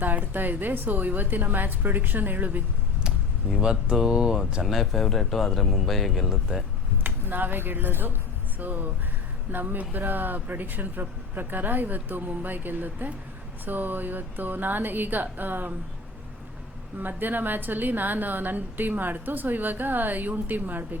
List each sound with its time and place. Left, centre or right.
0.0 s a woman's voice: right
3.6 s speech: centre
4.6 s speech: centre
7.0 s speech: right
8.5 s a woman's voice: right
17.0 s a woman's voice: right